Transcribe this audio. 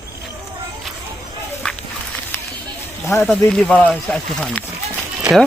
ভাই, এটা দিলি বাড়া আজকে পানি। হ্যাঁ?